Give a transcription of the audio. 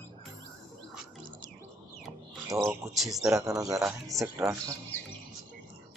तो कुछ इस तरह का नज़ारा है सेक्टर 8 का।